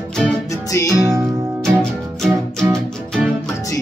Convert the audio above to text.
The team. My team.